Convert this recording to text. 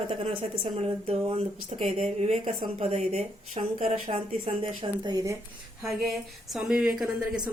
ಕನ್ನಡ ಸಾಹಿತ್ಯ ಸಮ್ಮೇಳನದ್ದು ಒಂದು ಪುಸ್ತಕ ಇದೆ. ವಿವೇಕ ಸಂಪದ ಇದೆ, ಶಂಕರ ಶಾಂತಿ ಸಂದೇಶ ಅಂತ ಇದೆ. ಹಾಗೆ ಸ್ವಾಮಿ ವಿವೇಕಾನಂದರಿಗೆ.